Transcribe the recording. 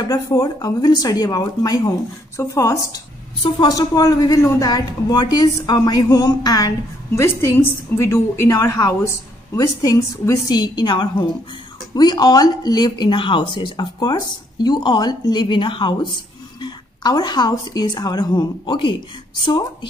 Chapter 4, we will study about my home. So first of all, we will know that what is my home and which things we do in our house, which things we see in our home. We all live in a houses. Of course, you all live in a house. Our house is our home. Okay, so